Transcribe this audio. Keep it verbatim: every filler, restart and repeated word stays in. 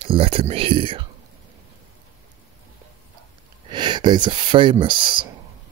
let him hear. There is a famous